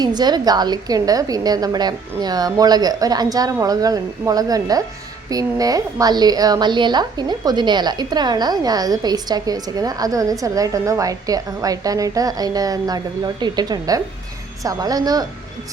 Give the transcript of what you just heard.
Ginger garlic ഉണ്ട്, പിന്നെ നമ്മുടെ മുളക് ഒരു 5-6 മുളകുണ്ട്, പിന്നെ മല്ലിയില, പിന്നെ പുതിനയില. ഇത്രയാണ് ഞാനത് പേസ്റ്റാക്കി വെച്ചേക്കുന്നത്. അതൊന്ന് ചെറുതായിട്ടൊന്ന് വഴറ്റാനായിട്ട് അതിന്റെ നടുവിലോട്ട് ഇട്ടിട്ടുണ്ട്. സവാള ഒന്ന്